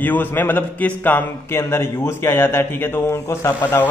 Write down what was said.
Use में, मतलब किस काम के अंदर यूज किया जाता है, ठीक है, तो उनको सब पता होगा।